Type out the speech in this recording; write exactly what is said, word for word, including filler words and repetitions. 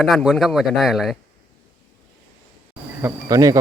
ด้านบนครับว่าจะได้อะไร ครับตอนนี้ก็